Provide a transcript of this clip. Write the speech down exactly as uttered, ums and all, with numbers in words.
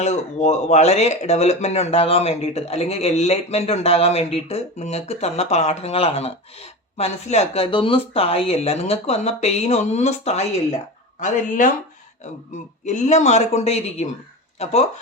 വളരെ ഡെവലപ്മെൻറ്റ് ഉണ്ടാകാൻ വേണ്ടിയിട്ട് അല്ലെങ്കിൽ എൻലൈറ്റ്മെൻറ്റ് ഉണ്ടാകാൻ വേണ്ടിയിട്ട് നിങ്ങൾക്ക് തന്ന പാഠങ്ങളാണ്. മനസ്സിലാക്കുക, ഇതൊന്നും സ്ഥായിയല്ല. നിങ്ങൾക്ക് വന്ന പെയിൻ ഒന്നും സ്ഥായിയല്ല. അതെല്ലാം എല്ലാം മാറിക്കൊണ്ടേയിരിക്കും. അപ്പോൾ.